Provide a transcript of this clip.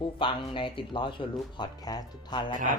ผู้ฟังในติดล้อชวนรู้พอดแคสต์ทุกท่านแล้วกัน